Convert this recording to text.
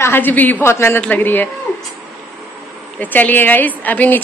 आज भी बहुत मेहनत लग रही है। तो चलिए गाइस अभी नीचे।